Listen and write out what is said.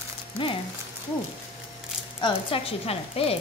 Man, ooh. Oh, it's actually kind of big.